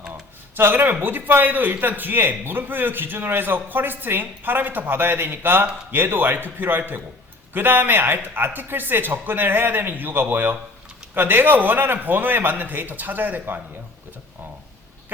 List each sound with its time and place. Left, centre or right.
0.1 s a man's voice: right